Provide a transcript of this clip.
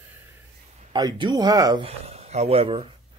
I do have, however,